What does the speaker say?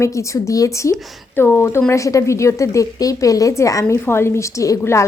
কিছু দিয়েছি। তো তোমরা সেটা ভিডিওতে দেখতেই পেলে যে আমি ফল মিষ্টি এগুলো।